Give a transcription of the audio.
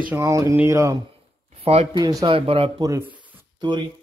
I only need 5 psi, but I put it 30.